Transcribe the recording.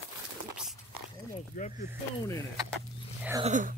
Oops. Almost dropped your phone in it.